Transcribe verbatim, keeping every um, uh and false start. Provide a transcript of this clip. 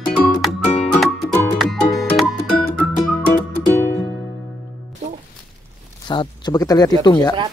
Saat coba kita lihat hitung ya.